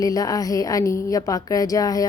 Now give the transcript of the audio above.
आहे आणि या पाकळ्या ज्या आहे.